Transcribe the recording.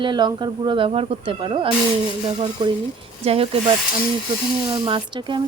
লঙ্কার গুঁড়ো ব্যবহার করতে পারো, আমি ব্যবহার করিনি। যাই হোক, এবার আমি প্রথমে এবার মাছটাকে আমি